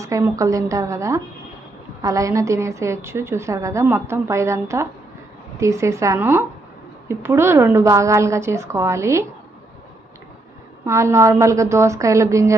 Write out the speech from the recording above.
దోసకాయ ముక్కలు తింటారు కదా, అలా అయినా తినేసేయచ్చు. చూసారు కదా, మొత్తం పైదంతా తీసేసాను. ఇప్పుడు రెండు భాగాలుగా చేసుకోవాలి. నార్మల్గా దోసకాయలు గింజలు.